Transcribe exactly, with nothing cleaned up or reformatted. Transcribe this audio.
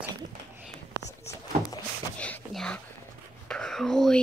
Now,